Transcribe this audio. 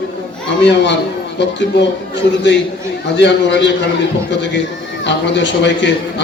আমি আমার বক্তব্য শুরুতেই হাজী আনোয়ার আলী একাডেমির পক্ষ থেকে আপনাদের সবাইকে।